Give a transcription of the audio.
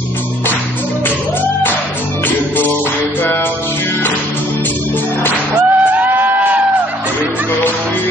With or without you. With or